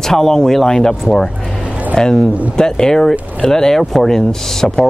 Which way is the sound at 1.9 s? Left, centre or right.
Centre.